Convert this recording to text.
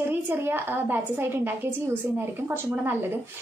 ചെറിയ ചെറിയ ബാച്ചസ് ആയിട്ട് ഉണ്ടാക്കി വെച്ച് യൂസ് ചെയ്യുന്നതായിരിക്കും കുറച്ചും കൂടെ നല്ലത്.